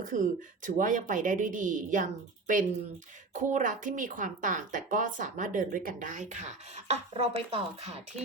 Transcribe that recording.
คือถือว่ายังไปได้ด้วยดี ยังเป็นคู่รักที่มีความต่าง แต่ก็สามารถเดินด้วยกันได้ค่ะอ่ะเราไปต่อค่ะที่